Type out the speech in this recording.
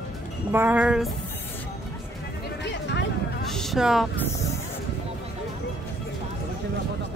Bars, shops.